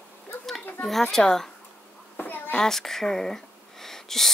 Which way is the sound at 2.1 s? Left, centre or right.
Left.